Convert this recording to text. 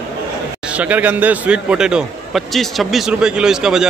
शकरकंदे sweet potato 25-26 रुपये kilo इसका बाजार।